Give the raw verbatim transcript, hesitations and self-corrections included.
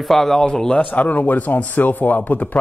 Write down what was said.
five dollars or less. I don't know what it's on sale for. I'll put the price.